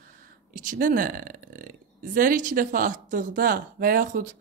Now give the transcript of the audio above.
İki dənə zəri iki dəfə atdıqda və yaxud.